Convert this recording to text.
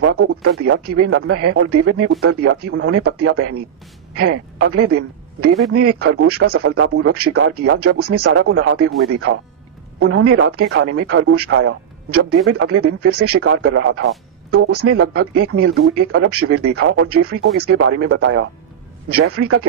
को उत्तर दिया कि वे नग्न हैं और डेविड ने उत्तर दिया कि उन्होंने पत्तियां पहनी हैं। अगले दिन डेविड ने एक खरगोश का सफलतापूर्वक शिकार किया जब उसने सारा को नहाते हुए देखा। उन्होंने रात के खाने में खरगोश खाया। जब डेविड अगले दिन फिर से शिकार कर रहा था तो उसने लगभग 1 मील दूर एक अरब शिविर देखा और जेफरी को इसके बारे में बताया। जेफरी का।